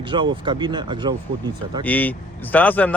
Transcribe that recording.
Grzało w kabinę, a grzało w chłodnicę, tak? I znalazłem.